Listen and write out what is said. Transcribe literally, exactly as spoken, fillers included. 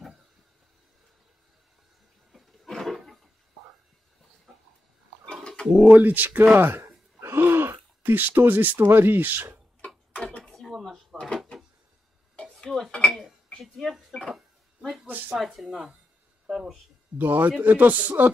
Олечка, ты что здесь творишь? Я тут всего нашла. Все, сегодня четверг, все. Смотри, какой шпатель на, хороший. Да, это, это с, от